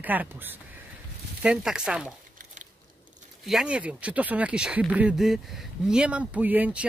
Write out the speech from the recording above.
Karpus. Ten tak samo. Ja nie wiem, czy to są jakieś hybrydy, nie mam pojęcia.